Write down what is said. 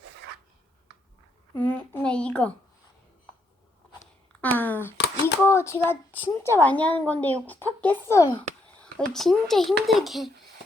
네, 이거. 아, 이거 제가 진짜 많이 하는 건데 이거 쿠파 깼어요. 진짜 힘들게.